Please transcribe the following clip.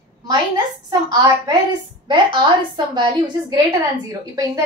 Minus some r, where r is some value which is greater than 0. இப்போ இந்த